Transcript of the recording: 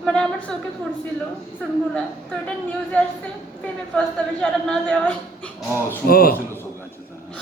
মানে আমার চোখে পড়ছিল চুনগুলা, তো এটা নিউজে আসছে প্রেমের প্রস্তাবে সাড়া না দেওয়ায়। ও, শুনছিল চোখে, আচ্ছা।